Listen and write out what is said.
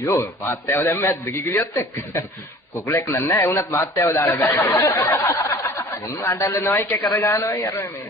යෝ මහත්තයව දැන් මැද්ද කිකිලියත් එක්ක. කුකුලෙක් නෑ නෑ, ඒ වුණත් මහත්තයව දාලා බෑ කියලා. උන් අඬලනවයි කෙකර ගන්නවයි අර මේ.